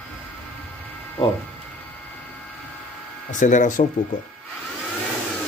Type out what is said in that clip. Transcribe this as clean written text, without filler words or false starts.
Ó. Acelerar só um pouco, ó.